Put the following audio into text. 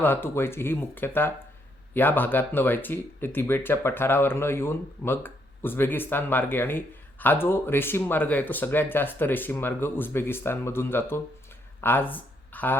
वाहतूक व्हायची ही मुख्यतः या भागातनं व्हायची. ते तिबेटच्या पठारावरनं येऊन मग उझबेकिस्तान मार्गे, आणि हा जो रेशीम मार्ग आहे तो सगळ्यात जास्त रेशीम मार्ग उझबेकिस्तानमधून जातो. आज हा.